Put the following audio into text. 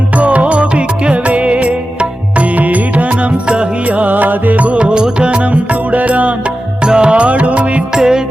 കോപിക്കവേ പീഡനം സഹിയാതെ ബോധനം തുടരാൻ നാടുവിട്ട്.